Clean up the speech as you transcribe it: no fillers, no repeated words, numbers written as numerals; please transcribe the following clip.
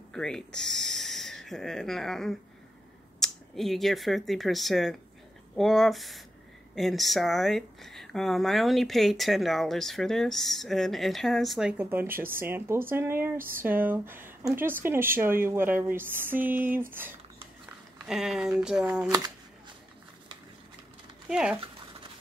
Great. And you get 50% off inside. I only paid $10 for this, and it has like a bunch of samples in there. So I'm just going to show you what I received. And yeah.